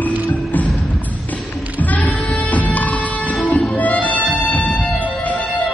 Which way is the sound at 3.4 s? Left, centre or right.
Centre.